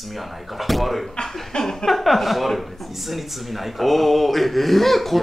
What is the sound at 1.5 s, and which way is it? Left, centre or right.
Speech, left.